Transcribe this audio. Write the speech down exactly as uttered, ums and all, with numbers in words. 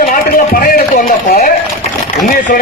நாட்டுக்குள்ள படையெடுத்து வந்தப்ப உண்மையை சொல்றேன்.